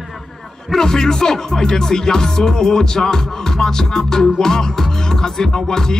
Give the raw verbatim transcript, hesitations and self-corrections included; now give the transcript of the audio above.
Me no feel so. I can see a soldier marching up to war. Cause you know what he